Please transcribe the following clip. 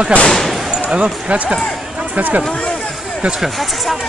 Εδώ, κάτσε κάτω. Κάτσε κάτω. Κάτσε κάτω.